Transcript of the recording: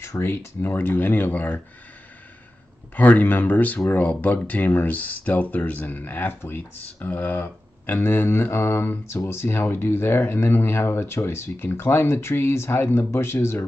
trait, nor do any of our party members. We're all bug tamers, stealthers, and athletes. And then, so we'll see how we do there. And then we have a choice. We can climb the trees, hide in the bushes, or